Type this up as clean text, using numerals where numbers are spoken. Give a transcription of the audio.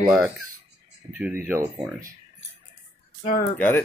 Blacks and two of these yellow corners. Or Got it?